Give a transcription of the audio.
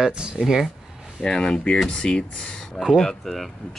In here? Yeah, and then beard seats. Cool. I got the